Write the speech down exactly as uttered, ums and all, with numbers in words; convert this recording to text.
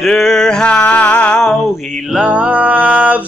How he loves.